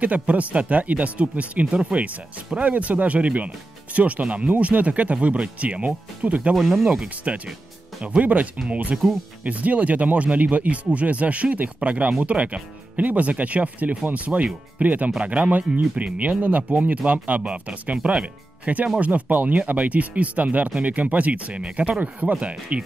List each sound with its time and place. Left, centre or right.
0.0 s speech: right
6.5 s speech: centre
7.3 s speech: right